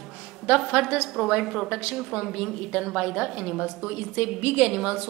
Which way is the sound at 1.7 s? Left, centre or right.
Right.